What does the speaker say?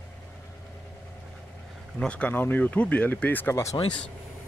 Nosso canal no YouTube, LP Escavações.